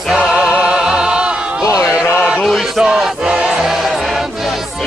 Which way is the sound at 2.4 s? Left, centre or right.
Centre.